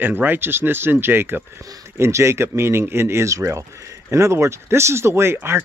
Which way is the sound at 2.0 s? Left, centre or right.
Right.